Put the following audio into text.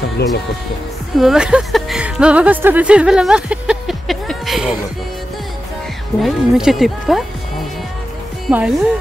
Roller coaster. Roller coaster desangiz bilaman. Roller coaster. Voy, nimacha tepa? Mayli.